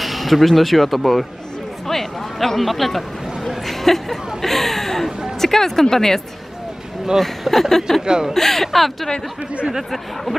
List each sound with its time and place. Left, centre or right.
0.0 s speech: centre
3.4 s a sound: centre
5.4 s speech: centre
7.2 s speech: centre
8.0 s speech: right
8.3 s speech: centre